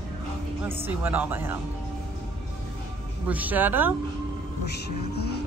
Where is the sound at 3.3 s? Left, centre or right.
Centre.